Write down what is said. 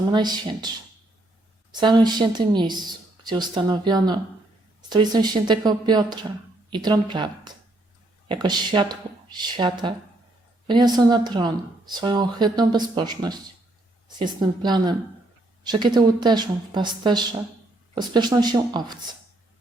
Najświętsze. W samym świętym miejscu, gdzie ustanowiono stolicę świętego Piotra i tron prawdy, jako światło świata wyniosą na tron swoją ohydną bezbożność z jasnym planem, że kiedy uderzą w pasterza, rozpierzchną się owce.